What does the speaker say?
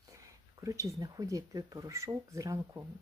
Коротше, знаходять той порошок зранку.